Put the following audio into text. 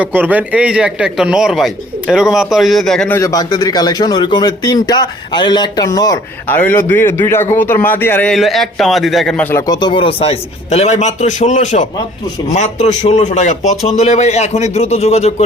করবেন। এই যে একটা একটা নর ভাই, এরকম আপনার ওই যে দেখেন ওই যে বাগদাদির কালেকশন, ওরকমের তিনটা, আর হলো একটা নর, আর হইলো দুইটা কবুতর মাদি, আর এই হলো একটা মাদি। দেখেন মাশাআল্লাহ কত বড় সাইজ। তাহলে ভাই মাত্র 1600, মাত্র 1600 টাকা। পছন্দ হলে ভাই এখনই দ্রুত যোগাযোগ।